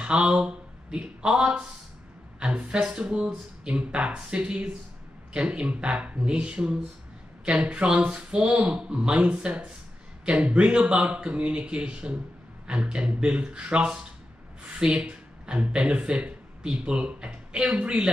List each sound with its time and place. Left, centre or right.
0.0 s speech: right